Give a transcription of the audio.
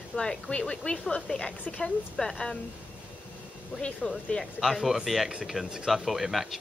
Like, we thought of the Exicans, but well, he thought of the Exicans. I thought of the Exicans because I thought it matched.